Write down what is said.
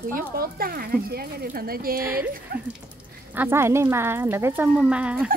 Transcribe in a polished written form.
À sao này mà nó biết sao mà.